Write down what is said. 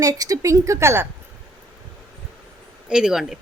Next pink colour, ఇదిగోండి.